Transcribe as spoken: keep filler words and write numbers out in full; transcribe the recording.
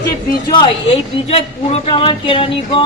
যে বিজয়, এই বিজয় পুরোটা আমার কেরানীগঞ্জ।